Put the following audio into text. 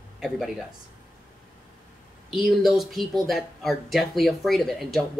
Everybody does. Even those people that are deathly afraid of it and don't